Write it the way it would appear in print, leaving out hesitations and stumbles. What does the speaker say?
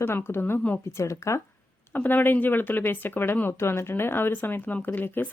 നമുക്കിതൊന്ന് മൂപ്പിച്ചെടുക്കാം. അപ്പോൾ നമ്മുടെ ഇഞ്ചി വെളുത്തുള്ളി പേസ്റ്റൊക്കെ ഇവിടെ മൂത്ത് വന്നിട്ടുണ്ട്. ആ ഒരു സമയത്ത് നമുക്കിതിലേക്ക്